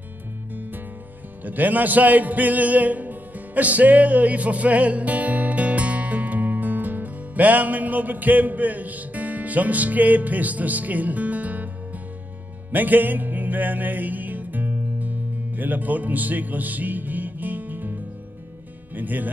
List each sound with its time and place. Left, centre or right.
1.4 s speech: right
12.7 s music: right
18.9 s speech: right